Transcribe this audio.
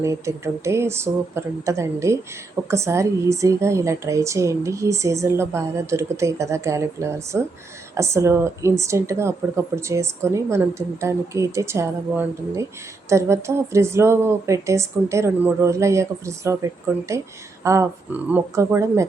తింటుంటే సూపర్ ఉంటుందండి. ఒక్కసారి ఈజీగా ఇలా ట్రై చేయండి. ఈ సీజన్లో బాగా దొరుకుతాయి కదా కాలీఫ్లవర్స్. అసలు ఇన్స్టెంట్గా అప్పటికప్పుడు చేసుకొని మనం తినటానికి అయితే చాలా బాగుంటుంది. తర్వాత ఫ్రిడ్జ్లో పెట్టేసుకుంటే 2-3 రోజులు అయ్యాక ఫ్రిడ్జ్లో పెట్టుకుంటే ఆ ముక్క కూడా.